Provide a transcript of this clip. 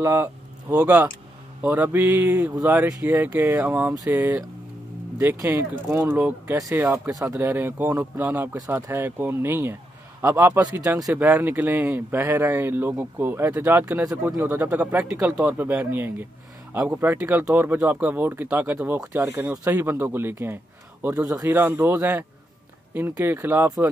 होगा। और अभी गुजारिश ये है कि आवाम से देखें कि कौन लोग कैसे आपके साथ रह रहे हैं, कौन हुक्मरान आपके साथ है, कौन नहीं है। अब आपस की जंग से बाहर निकलें, बाहर आएँ। लोगों को एहतजाज करने से कुछ नहीं होता जब तक आप प्रैक्टिकल तौर पे बाहर नहीं आएंगे। आपको प्रैक्टिकल तौर पे जो आपका वोट की ताकत है वो अख्तियार करें और सही बंदों को लेके आएँ। और जो ज़ख़ीरा अंदोज़ हैं इनके ख़िलाफ़।